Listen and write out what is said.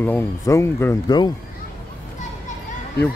Lonzão, grandão. E o